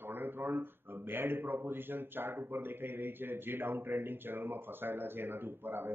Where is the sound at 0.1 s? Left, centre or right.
Right.